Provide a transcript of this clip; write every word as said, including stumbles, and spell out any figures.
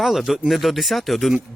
До- не до десятої, а до.